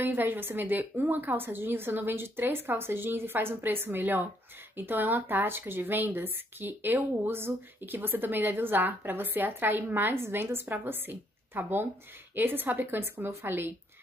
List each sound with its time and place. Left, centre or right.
0.0 s speech: right